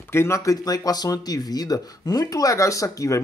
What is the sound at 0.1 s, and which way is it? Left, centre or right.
Speech, left.